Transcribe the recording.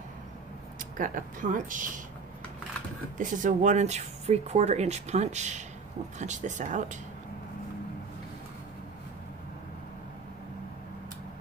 Got a punch. This is a 1 3/4 inch punch. We'll punch this out.